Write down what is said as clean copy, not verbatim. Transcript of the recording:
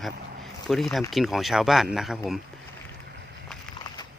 ครับพื้นที่ทำกินของชาวบ้านนะครับผม